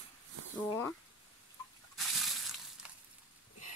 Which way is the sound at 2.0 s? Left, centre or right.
Centre.